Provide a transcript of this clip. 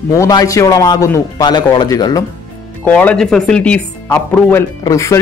മൂന്നാഴ്ചയോളമാകുന്നു പല കോളേജുകളിലും. College facilities approval, result.